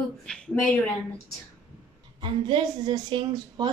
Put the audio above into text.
Marionette. And this the things what.